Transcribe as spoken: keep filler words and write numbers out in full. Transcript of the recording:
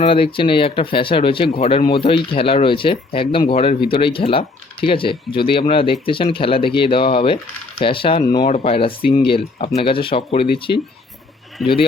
আপনারা দেখছেন এই একটা ফ্যাসা রয়েছে, ঘরের মধ্যেই খেলা রয়েছে, একদম ঘরের ভিতরেই খেলা, ঠিক আছে। যদি আপনারা দেখতে চান খেলা দেখিয়ে দেওয়া হবে। ফ্যাসা নর পায়রা সিঙ্গেল আপনার কাছে শখ করে দিচ্ছি। যদি।